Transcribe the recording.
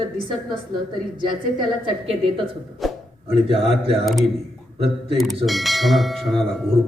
दिसत नसलं तरी ज्याचे त्याला चटके देतच होतं. आणि त्या आतल्या आगीने प्रत्येक जण क्षणाक्षणाला.